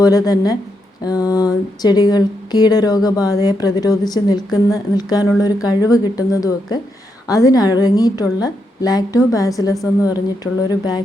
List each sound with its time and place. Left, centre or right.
0.0 s speech: centre